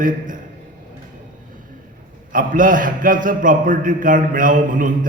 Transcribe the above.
प्रयत्न आपलं हक्काचं प्रॉपर्टी कार्ड मिळावं म्हणून.